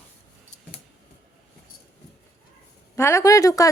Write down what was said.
ভালো করে ঢুকা।